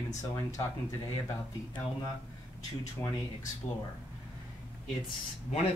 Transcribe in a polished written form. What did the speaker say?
Sewing, talking today about the Elna 220 Explorer. It's one of